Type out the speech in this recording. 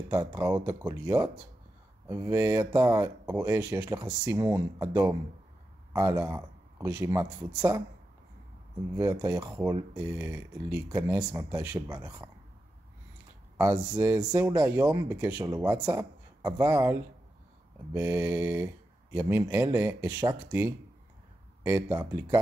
את ההתראות הקוליות, ואתה רואה שיש לך סימון אדום על הרשימת תפוצה, ואתה יכול להיכנס מתי שבא לך. אז זהו להיום בקשר לוואטסאפ, אבל בימים אלה השקתי את האפליקציה.